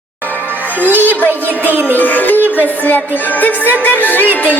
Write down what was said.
Хлібе єдиний, хлібе святий, ти вседержитель.